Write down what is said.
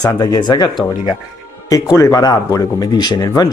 Santa Chiesa Cattolica, e con le parabole, come dice nel Vangelo.